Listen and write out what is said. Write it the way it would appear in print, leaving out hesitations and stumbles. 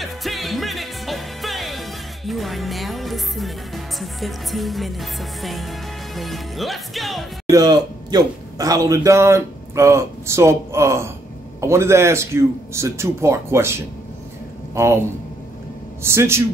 15 minutes of fame. You are now listening to 15 Minutes of Fame Radio. Let's go. Yo, Hollow Da Don. I wanted to ask you, it's a two-part question. Since you